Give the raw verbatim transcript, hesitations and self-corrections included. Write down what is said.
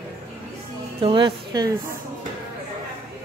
Delicious.